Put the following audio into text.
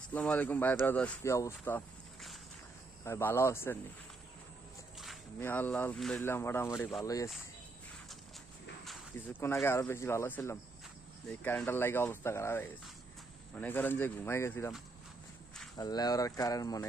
আসসালামু আলাইকুম ভাই ব্রাদার্স, কি অবস্থা ভাই? ভালো আছেন নি? আমি আলহামদুলিল্লাহ মোটামুটি ভালোই আছি। কিছুক্ষণ আগে আরো বেশি ভালো ছিলাম, এই কারেন্টের লাগে অবস্থা খারাপ হয়ে গেছে। মনে করেন যে ঘুমাই গেছিলাম, আল্লাহ ওর কারেন্ট মনে।